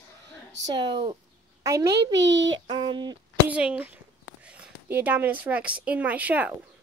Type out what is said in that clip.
So I may be using the Indominus Rex in my show.